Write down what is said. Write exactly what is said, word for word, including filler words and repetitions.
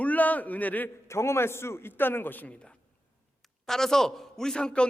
놀라운 은혜를 경험할 수 있다는 것입니다. 따라서 우리 삶 가운데